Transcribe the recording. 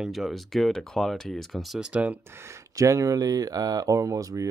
Job is good, the quality is consistent. Generally, almost